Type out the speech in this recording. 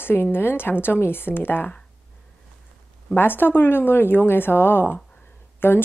수 있는 장점이 있습니다. 마스터 볼륨을 이용해서 연주